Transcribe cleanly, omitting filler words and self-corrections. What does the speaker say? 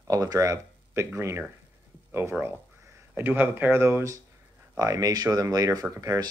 Olive drab, bit greener overall. I do have a pair of those. I may show them later for comparison.